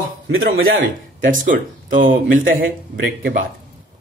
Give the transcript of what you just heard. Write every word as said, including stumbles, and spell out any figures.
મિત્રો, મજા આવી? That's good. तो मिलते हैं ब्रेक के बाद.